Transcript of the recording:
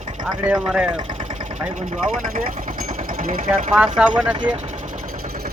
આગળ અમારે ભાઈબંધુ આવવાના છે, 2, 4, 5 આવવાના છે.